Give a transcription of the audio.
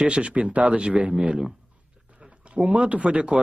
Bochechas pintadas de vermelho. O manto foi decorado.